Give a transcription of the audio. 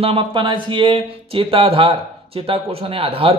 નામ આપવાના છીએ ચેતાધાર. ચેતાકોષોને આધાર.